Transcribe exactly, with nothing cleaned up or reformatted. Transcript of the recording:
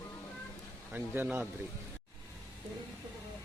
Anjanadri.